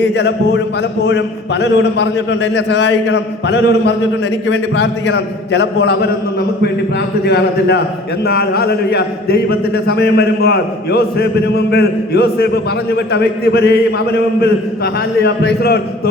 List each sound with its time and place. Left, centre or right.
0.0 s a man's voice: left
7.3 s a man's voice: left
15.2 s a man's voice: left